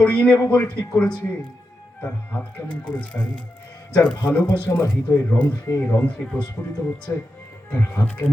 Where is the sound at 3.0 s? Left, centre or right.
Left.